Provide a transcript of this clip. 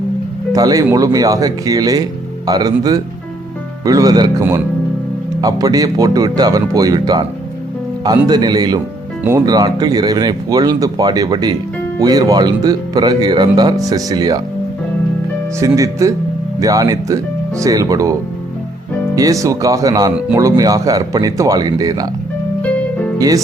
தலை முழுமையாக கீழே அறுந்து விழுவதற்கு முன் அப்படியே போட்டுவிட்டு அவன் போய்விட்டான். அந்த நிலையிலும் 3 நாட்கள் இறைவனை புகழ்ந்து பாடியபடி உயிர் வாழ்ந்து பிறகு இறந்தார் செசிலியா. சிந்தித்து தியானித்து செயல்படுவோம். இயேசுவுக்காக நான் முழுமையாக அர்ப்பணித்து வாழ்கின்றேனா? இயேசு.